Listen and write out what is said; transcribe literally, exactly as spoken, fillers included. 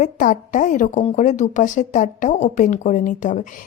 তারটা এরকম করে দুপাশের তারটাও ওপেন করে নিতে হবে।